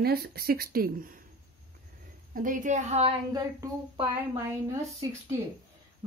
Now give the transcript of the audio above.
60. आता इथे हा angle 2 pi minus 60 आहे.